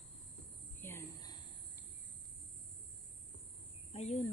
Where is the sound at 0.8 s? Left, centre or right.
Centre.